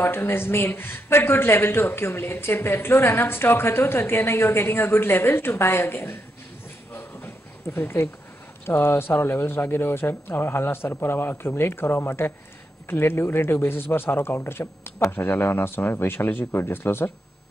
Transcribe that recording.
Bottom is made, but good level to accumulate. જે એટલો run-up stock હતો, તો અત્યારના you are getting a good level to buy again. Definitely એક સારો લેવલ્સ લાગી રહ્યો છે. હવે હાલના સ્તર પર આવા અક્યુમ્યુલેટ કરવા માટે રિલેટિવ બેસિસ પર સારો કાઉન્ટર છે. રજા લેવાના સમય. વૈશાલીજી, કોઈ ડિસ્ક્લોઝર?